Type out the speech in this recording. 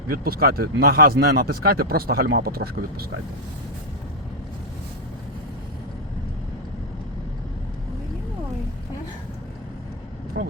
Відпускайте. На газ не натискайте, просто гальма потрошку відпускайте. Ой-ой. Пробуйте.